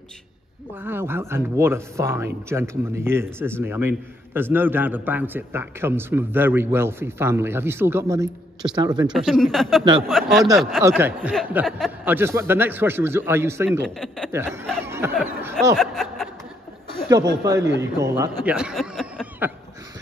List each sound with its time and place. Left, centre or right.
0.8 s speech: centre
9.0 s speech: centre
13.8 s speech: centre
14.3 s speech: centre
15.7 s speech: centre
17.4 s speech: centre